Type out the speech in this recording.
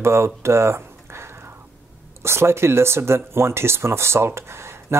About slightly lesser than 1 teaspoon of salt. Now